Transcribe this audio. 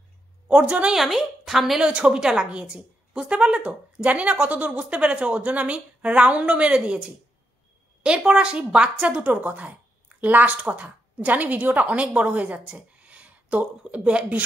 ওর জন্যই আমি থাম্বনেলে ওই ছবিটা লাগিয়েছি, বুঝতে পারলে তো? জানি না কতদূর বুঝতে পেরেছো, ওর জন্য আমি রাউন্ডও মেরে দিয়েছি। এরপর আসি বাচ্চা দুটোর কথায়, লাস্ট কথা। জানি ভিডিওটা অনেক বড় হয়ে যাচ্ছে, তো।